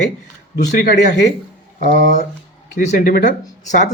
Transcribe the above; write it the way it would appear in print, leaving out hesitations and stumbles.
दुसरी काडी आहे किती सेंटीमीटर? 7.